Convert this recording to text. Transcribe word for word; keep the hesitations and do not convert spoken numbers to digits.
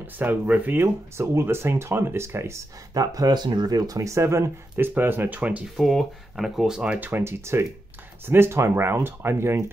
So reveal, so all at the same time in this case. That person had revealed twenty-seven, this person had twenty-four, and of course I had twenty-two. So this time round, I'm going to